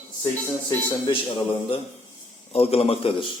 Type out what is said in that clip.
80-85 aralığında algılamaktadır.